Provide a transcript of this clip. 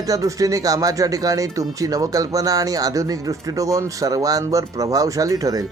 दृष्टीने कामाच्या ठिकाणी तुमची नवकल्पना आणि आधुनिक दृष्टिकोन सर्वांवर प्रभावशाली ठरेल.